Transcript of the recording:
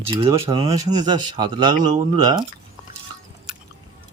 জিভে দেওয়ার সঙ্গে সঙ্গে যা স্বাদ লাগলো বন্ধুরা।